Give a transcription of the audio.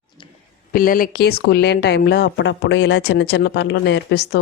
పిల్లలకి స్కూల్ లేని టైంలో అప్పుడప్పుడు ఇలా చిన్న చిన్న పనులు నేర్పిస్తూ.